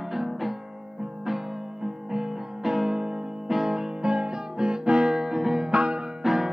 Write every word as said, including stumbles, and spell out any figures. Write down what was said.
(no speech)